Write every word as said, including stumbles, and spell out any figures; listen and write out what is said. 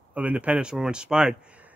of Independence and were inspired.